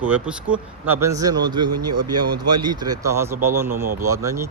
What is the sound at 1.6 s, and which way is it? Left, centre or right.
Speech, right.